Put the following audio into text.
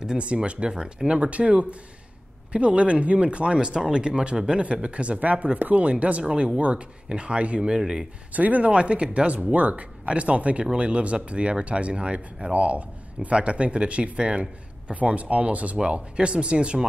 It didn't seem much different. And number two, people that live in humid climates don't really get much of a benefit because evaporative cooling doesn't really work in high humidity. So even though I think it does work, I just don't think it really lives up to the advertising hype at all. In fact, I think that a cheap fan performs almost as well. Here's some scenes from